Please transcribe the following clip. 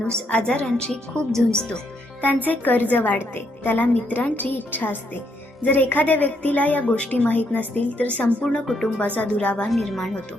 माणूस आजारांशी खूप झुंजतो, त्यांचे कर्ज वाढते, त्याला मित्रांची इच्छा असते. जर एखाद्या व्यक्तीला या गोष्टी माहीत नसतील तर संपूर्ण कुटुंबाचा दुरावा निर्माण होतो.